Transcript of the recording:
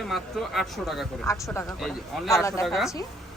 মাত্র 800 টাকা করে। 800 টাকা করে। এই যে, only colour 800 টাকা। দেখাচ্ছি।